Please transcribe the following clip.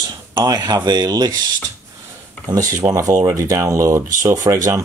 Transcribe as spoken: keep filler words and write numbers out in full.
I have a list, and this is one I've already downloaded. So for example,